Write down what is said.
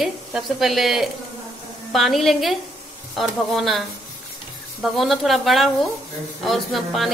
सबसे पहले पानी लेंगे और भगोना थोड़ा बड़ा हो और उसमें पानी।